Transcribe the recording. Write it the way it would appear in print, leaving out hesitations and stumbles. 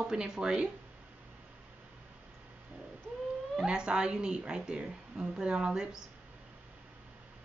Open it for you. And that's all you need right there. I'm gonna put it on my lips.